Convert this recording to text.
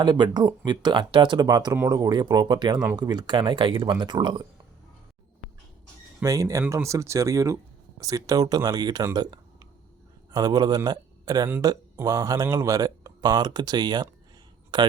4 bedroom with attached ബാത്റൂമോട് കൂടിയ പ്രോപ്പർട്ടിയാണ് നമുക്ക് വിൽക്കാനായി കയ്യിൽ വന്നിട്ടുള്ളത്. മെയിൻ എൻട്രൻസിൽ ചെറിയൊരു സിറ്റ് ഔട്ട് നൽകിയിട്ടുണ്ട്. അതുപോലെ തന്നെ 2 വാഹനങ്ങൾ വരെ പാർക്ക് ചെയ്യാൻ.